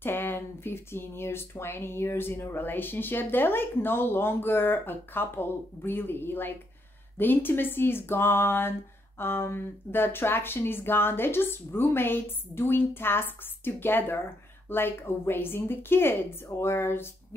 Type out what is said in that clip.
10, 15 years, 20 years in a relationship, they're like no longer a couple really. Like the intimacy is gone, the attraction is gone. They're just roommates doing tasks together, like raising the kids or,